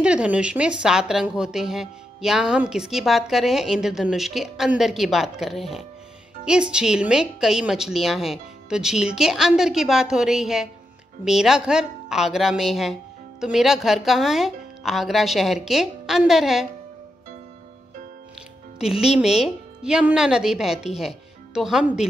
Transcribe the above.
इंद्रधनुष में 7 रंग होते हैं। यहाँ हम किसकी बात कर रहे हैं? इंद्रधनुष के अंदर की बात कर रहे हैं। इस झील में कई मछलियाँ हैं, तो झील के अंदर की बात हो रही है। मेरा घर आगरा में है, तो मेरा घर कहाँ है? आगरा शहर के अंदर है। दिल्ली में यमुना नदी बहती है, तो हम दिल्ली।